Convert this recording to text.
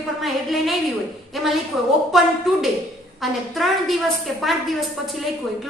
પેપરમાં હેડલાઇન આવી હોય, એમાં લખ્યું હોય ઓપન ટુડે અને 3 દિવસ કે 5 દિવસ પછી લખ્યું હોય.